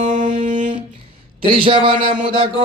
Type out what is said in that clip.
త్రిశవనముదకో.